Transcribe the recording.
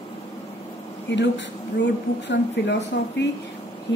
He wrote books on philosophy. He